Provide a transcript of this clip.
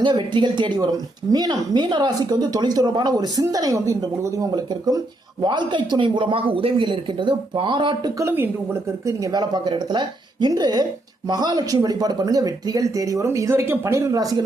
வெற்றிகள் தேடி வரும். மீன ராசிக்கு வந்து தொழில் தொடர்பான ஒரு சிந்தனை வந்து இன்று முழுவதும் உங்களுக்கு இருக்கும். வாழ்க்கை துணை மூலமாக உதவிகள் இருக்கின்றது. பாராட்டுக்களும் இன்று உங்களுக்கு இருக்கு. நீங்க வேலை பார்க்குற இடத்துல இன்று மகாலட்சுமி வழிபாடு பண்ணுங்க, வெற்றிகள் தேடி வரும். இதுவரைக்கும் 12 ராசிகள்.